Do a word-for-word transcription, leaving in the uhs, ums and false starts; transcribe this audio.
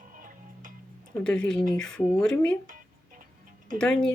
В довільній формі дані.